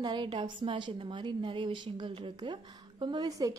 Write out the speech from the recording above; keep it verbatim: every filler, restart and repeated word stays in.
நிறைய dub smash இந்த மாதிரி நிறைய விஷயங்கள் இருக்குது. ரொம்பவே.